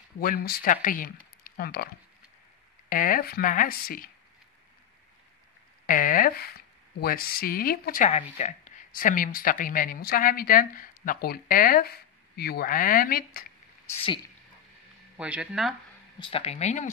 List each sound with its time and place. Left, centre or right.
0.2 s speech: left
1.4 s a sound: left
2.9 s speech: left
5.9 s speech: left
13.9 s speech: left
15.1 s speech: centre
16.2 s speech: left